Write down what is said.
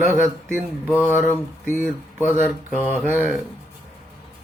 உலகத்தின் பாரம் தீர்ப்பதற்காக.